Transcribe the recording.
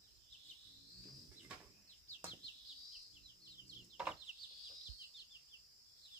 (no speech)